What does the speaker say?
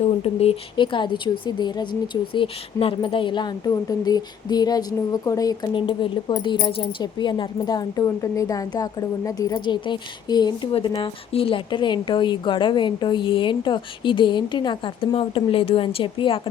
ఉంటుంది. ఇక అది చూసి ధీరజ్ని చూసి నర్మద ఇలా అంటూ ఉంటుంది, ధీరజ్ నువ్వు కూడా ఇక్కడ నుండి వెళ్ళిపో ధీరజ్ అని చెప్పి ఆ నర్మద అంటూ ఉంటుంది. దాంతో అక్కడ ఉన్న ధీరజ్ అయితే ఏంటి వదిన ఈ లెటర్ ఏంటో, ఈ గొడవ ఏంటో, ఏంటో ఇదేంటి నాకు అర్థం అవటం లేదు అని చెప్పి అక్కడ.